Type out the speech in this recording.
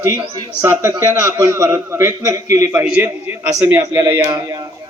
सातत्यानं आपण परत प्रयत्न केले पाहिजेत, असं मी आपल्याला या.